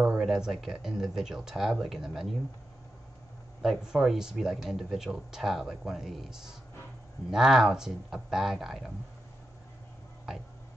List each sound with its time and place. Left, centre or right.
0.2 s speech: centre
3.6 s speech: centre